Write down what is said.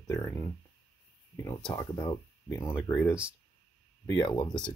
There and, you know, talk about being one of the greatest. But yeah, I love this.